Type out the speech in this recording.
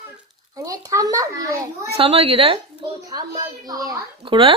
아니, 사막이래. 사막이래? 어, 사막이야. 그래?